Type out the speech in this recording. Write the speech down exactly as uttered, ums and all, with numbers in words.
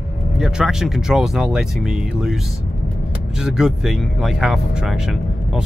Yeah, traction control is not letting me lose, which is a good thing, like half of traction.